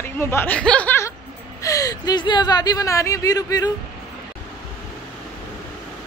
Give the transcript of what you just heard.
मुबारक। जश्न आज़ादी मना रही है बीरू पीरू।